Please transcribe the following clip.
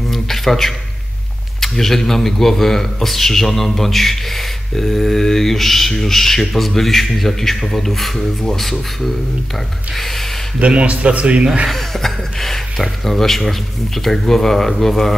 Trwać, jeżeli mamy głowę ostrzyżoną bądź już się pozbyliśmy z jakichś powodów włosów, tak. Demonstracyjne. Tak, no właśnie tutaj głowa.